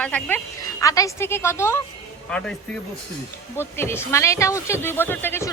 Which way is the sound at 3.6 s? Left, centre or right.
Centre.